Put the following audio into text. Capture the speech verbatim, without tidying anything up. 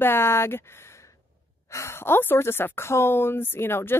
bag, all sorts of stuff, cones, you know, just.